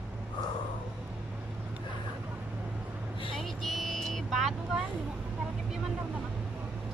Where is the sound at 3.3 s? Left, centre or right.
Centre.